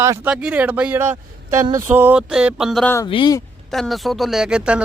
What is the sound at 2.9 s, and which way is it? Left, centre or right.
Speech, centre.